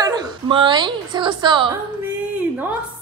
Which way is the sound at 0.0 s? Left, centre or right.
Centre.